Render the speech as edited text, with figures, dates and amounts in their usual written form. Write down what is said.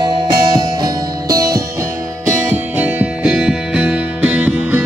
(no speech)